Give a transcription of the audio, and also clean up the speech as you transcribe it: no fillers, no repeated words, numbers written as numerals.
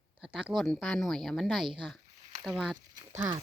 ถ้าตักร่อนปลาหน่อยอะมันได้ค่ะ แต่ว่าถ้า